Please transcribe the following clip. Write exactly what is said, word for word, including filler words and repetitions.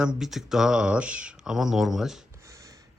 Bir tık daha ağır ama normal.